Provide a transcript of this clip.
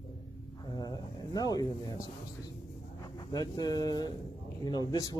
And now even they have superstition. That, this.